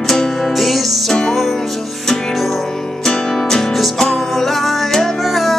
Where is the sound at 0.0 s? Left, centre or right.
Centre.